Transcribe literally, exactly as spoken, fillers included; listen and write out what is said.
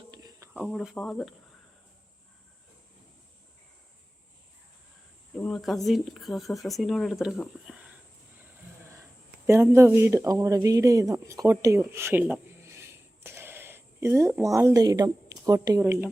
அவங்களோட ஃபாதர். இவங்க கசின் கசினோட எடுத்திருக்காங்க. பிறந்த வீடு, அவங்களோட வீடே தான் கோட்டையூர் இல்லம். இது வாழ்ந்த இடம் கோட்டையூர் இல்லம்.